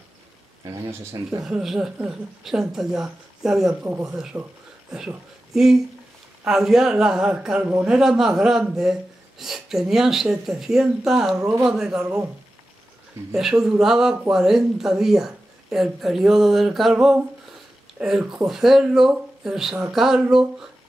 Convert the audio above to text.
En los años 60. 60 ya había poco de eso. Y había las carboneras más grandes, tenían 700 arrobas de carbón. Eso duraba 40 días, el periodo del carbón, el cocerlo, el sacarlo.